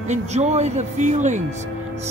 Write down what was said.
Enjoy the feelings.